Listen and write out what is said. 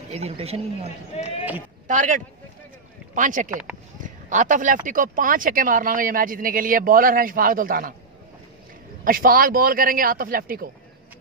ये रोटेशन भी नहीं। टारगेट 5 छक्के। आतफ लेफ्टी को 5 छक्के मारना होगा ये मैच जीतने के लिए। बॉलर हैं अशफाक दुल्ताना। अशफाक बॉल करेंगे आतफ लेफ्टी को।